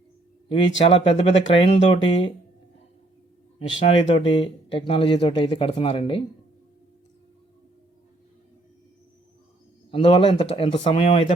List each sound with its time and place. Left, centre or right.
0.4 s speech: left
3.7 s speech: left
9.9 s speech: left